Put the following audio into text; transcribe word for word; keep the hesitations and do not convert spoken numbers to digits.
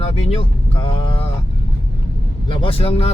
Avenue. Ka labas lang.